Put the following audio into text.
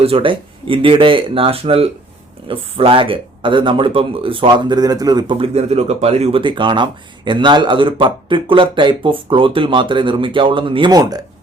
ചോദിച്ചോട്ടെ, ഇന്ത്യയുടെ national flag അത് നമ്മളിപ്പം സ്വാതന്ത്ര്യ ദിനത്തിലും റിപ്പബ്ലിക് ദിനത്തിലും ഒക്കെ പല രൂപത്തിൽ കാണാം. എന്നാൽ അതൊരു particular type of ക്ലോത്തിൽ മാത്രമേ നിർമ്മിക്കാവുള്ളൂ നിയമമുണ്ട്.